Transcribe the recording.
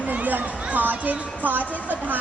หนึ่งเรือนขอชิ้นสุดท้าย